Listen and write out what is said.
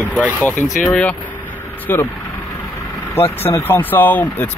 Grey cloth interior. It's got a black center console. It's